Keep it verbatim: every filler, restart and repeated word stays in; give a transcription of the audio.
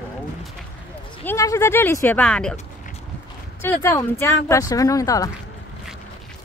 应该是在这里学吧。这个在我们家过来十分钟就到了。